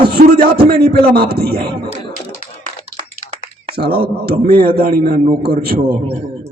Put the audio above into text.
સૂરજ હાથમાં નહીં પેલા માફ થઈ જાય. સાલા, તમે અદાણીના નોકર છો.